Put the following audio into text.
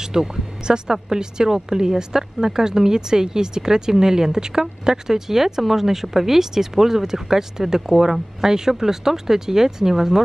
Штук. Состав полистирол, полиэстер. На каждом яйце есть декоративная ленточка, так что эти яйца можно еще повесить и использовать их в качестве декора. А еще плюс в том, что эти яйца невозможно